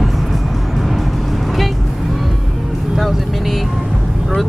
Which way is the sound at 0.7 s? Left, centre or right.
Centre.